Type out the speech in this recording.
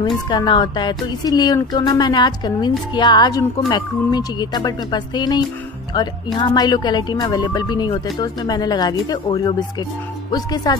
Convince करना होता है, तो इसीलिए उनको ना मैंने आज कन्विंस किया। आज उनको मैकरून में चाहिए था बट मेरे पास थे नहीं और यहाँ हमारी लोकेलिटी में अवेलेबल भी नहीं होते, तो उसमें मैंने लगा दिए थे ओरियो बिस्किट। उसके साथ।